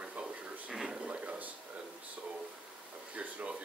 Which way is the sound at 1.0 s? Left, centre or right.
Right.